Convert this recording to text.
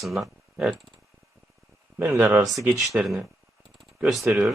Evet. Menüler arası geçişlerini gösteriyoruz.